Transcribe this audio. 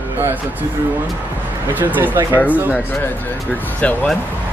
All right, so 2, 3, 1. Which one tastes like All right, who's next? Go ahead, Jay. So 1.